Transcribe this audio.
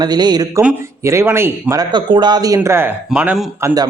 மனதிலே இருக்கும். இறைவனை மறக்கக்கூடாது என்ற மனம் அந்த